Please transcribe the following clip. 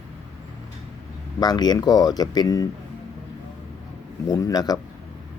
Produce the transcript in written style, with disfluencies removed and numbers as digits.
บางเหรียญก็จะเป็น หมุนนะครับ